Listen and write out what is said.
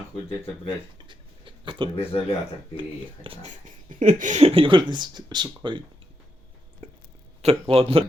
Нахуй где-то, блядь, Хто? В изолятор переехать надо. Його ж десь шукають. Так, ладно.